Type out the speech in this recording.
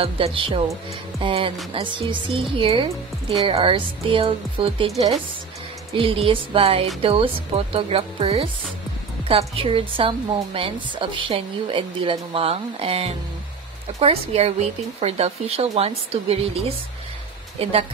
That show. And as you see here, there are still footages released by those photographers captured some moments of Shen Yue and Dylan Wang, and of course we are waiting for the official ones to be released in the